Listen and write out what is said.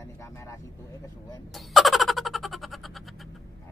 Ini kamera situ kesuwen.